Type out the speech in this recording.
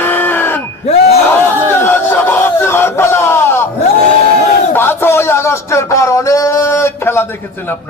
5ই আগস্টের পর অনেক খেলা দেখেছেন আপনারা।